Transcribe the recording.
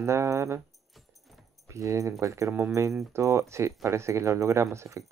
Bien, en cualquier momento. Sí, parece que lo logramos.